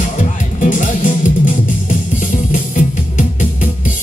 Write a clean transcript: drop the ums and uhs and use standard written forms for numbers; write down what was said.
Alright. Alright.